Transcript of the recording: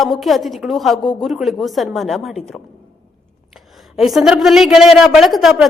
ಮುಖ್ಯ ಅತಿಥಿಗಳು ಹಾಗೂ ಗುರುಗಳಿಗೂ ಸನ್ಮಾನ ಮಾಡಿದರು. ಈ ಸಂದರ್ಭದಲ್ಲಿ ಗೆಳೆಯರ ಬಳಗದ.